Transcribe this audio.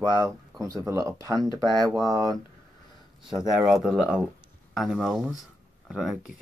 Well, comes with a little panda bear one. So they're all the little animals. I don't know if you